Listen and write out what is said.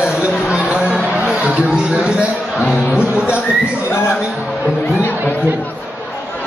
Look at me, bro. You do that? Without the P, you know what I mean? Okay.